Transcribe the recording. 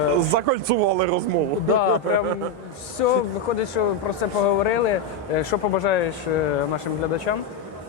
Закольцували розмову. Да, прям все, виходить, що про це поговорили. Що побажаєш нашим глядачам?